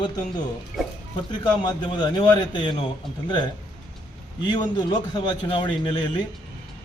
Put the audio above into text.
ಇವತ್ತೊಂದು ಪತ್ರಿಕಾ ಮಾಧ್ಯಮದ ಅನಿವಾರ್ಯತೆ ಏನು ಅಂತಂದರೆ, ಈ ಒಂದು ಲೋಕಸಭಾ ಚುನಾವಣೆ ಹಿನ್ನೆಲೆಯಲ್ಲಿ.